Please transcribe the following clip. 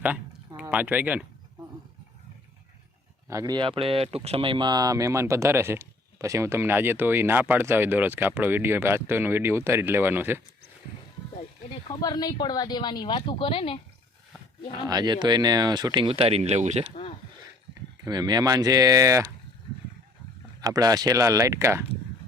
હા, 5 વાગ્યા ને? આગળ આપણે ટૂંક સમયમાં મહેમાન પધારે છે, પછી હું તમને આજે તો એ ના પાડતા હોય દરરોજ કે આપણો વિડીયો, આજ તો એનો વિડીયો ઉતારી જ લેવાનો છે. એને ખબર નહીં પડવા દેવાની, વાતું કરે ને. આજે તો એને શૂટિંગ ઉતારીને લેવું છે. કે મહેમાન છે આપણા છેલ્લા લાઇટકા.